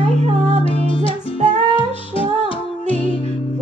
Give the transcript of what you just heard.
Hobbies, especially.